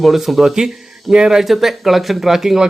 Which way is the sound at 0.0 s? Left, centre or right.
Centre.